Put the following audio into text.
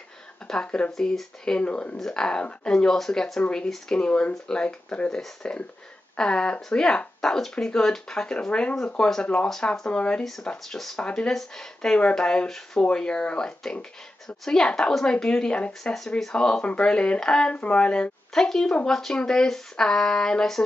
A packet of these thin ones, and then you also get some really skinny ones like that are this thin. So yeah, that was pretty good packet of rings. Of course, I've lost half of them already, so that's just fabulous. They were about €4, I think. So yeah, that was my beauty and accessories haul from Berlin and from Ireland. Thank you for watching this. Nice and